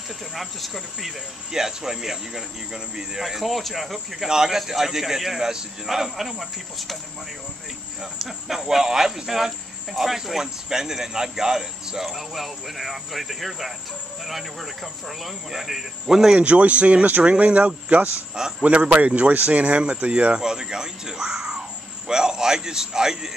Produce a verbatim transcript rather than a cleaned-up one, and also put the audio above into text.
And I'm just going to be there. Yeah, that's what I mean. Yeah. You're gonna you're gonna be there. and- I called you. I hope you got the message. No, I got the, I did get Okay, yeah. the message, and I, I don't, I don't want people spending money on me. No, no, well, I was the And I- one. I was the and frankly- one spending it, and I've got it. So. Oh, well, when I- I'm glad to hear that. Then I know where to come for a loan when I Yeah. need it. Wouldn't they enjoy seeing Mister Yingling though, Gus? Huh? Wouldn't everybody enjoy seeing him at the? Uh... Well, they're going to. Well, I just I.